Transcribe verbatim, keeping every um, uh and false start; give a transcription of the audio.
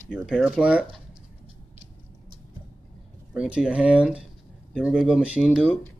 Your Repair Plant. Bring it to your hand. Then we're gonna go Machine Dupe.